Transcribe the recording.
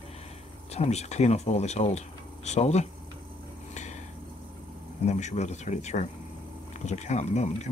Time just to clean off all this old solder, and then we should be able to thread it through, because I can't at the moment, can